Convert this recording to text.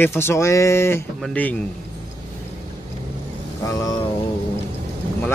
Fasoe mending. Kalau.